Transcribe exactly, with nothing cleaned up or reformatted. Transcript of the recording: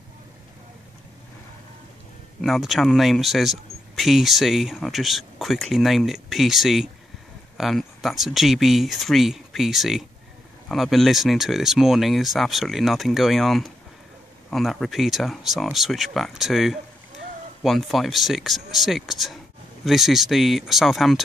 Now the channel name says P C. I've just quickly named it P C. Um, that's a G B three P C, and I've been listening to it this morning. There's absolutely nothing going on on that repeater, so I'll switch back to one five six six. This is the Southampton.